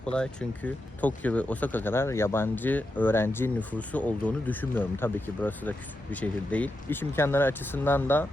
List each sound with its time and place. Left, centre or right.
0.0 s speech: centre